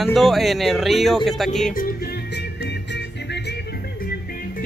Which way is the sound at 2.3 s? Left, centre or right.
Left.